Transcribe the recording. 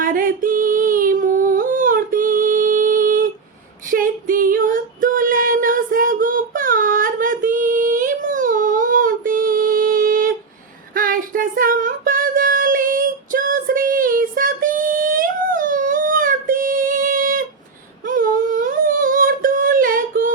భారతీ మూర్తి, శక్తియుక్తులను సగు పార్వతీ మూర్తి, అష్ట సంపదలిచ్చు శ్రీ సతీ మూర్తి, ముమ్మూర్తులకు.